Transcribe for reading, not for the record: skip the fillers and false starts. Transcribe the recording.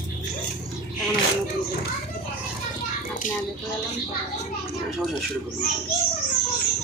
এখন আবার নতুন করে। আপনি আগে করে এলাম, পরে। সমস্যা, শুরু করুন।